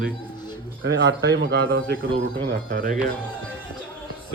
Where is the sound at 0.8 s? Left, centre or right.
Right.